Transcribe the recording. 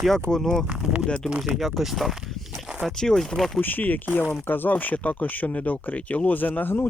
Як воно буде, друзі, якось так. А ці ось два кущі, які я вам казав, ще також що не довкриті. Лози нагнуті.